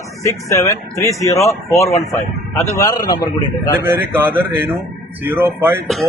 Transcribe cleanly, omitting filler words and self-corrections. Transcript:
6730415. അത് വേറൊരു നമ്പർ കൂടി ഉണ്ട്. എന്റെ പേര് ഖാദർ ഏനു, 05.